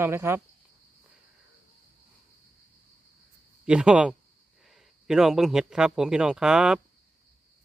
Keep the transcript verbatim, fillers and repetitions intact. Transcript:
ามเลยครับ พี่น้อง พี่น้องเบิ่งเห็ดครับ ผมพี่น้องครับ